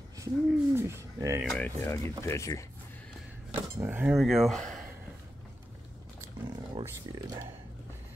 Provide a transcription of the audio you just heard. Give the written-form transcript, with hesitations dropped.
Sheesh. Anyways, yeah, I'll get the picture. But here we go. That works good.